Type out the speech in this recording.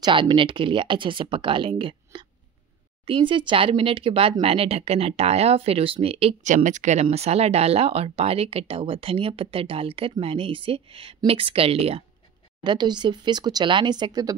4 minute के लिए अच्छे से पका लेंगे। 3 से 4 मिनट के बाद मैंने ढक्कन हटाया, फिर उसमें 1 चम्मच गरम मसाला डाला और बारीक कटा हुआ धनिया पत्ता डालकर मैंने इसे मिक्स कर लिया। ज़्यादा तो इसे फिश को चला नहीं सकते, तो।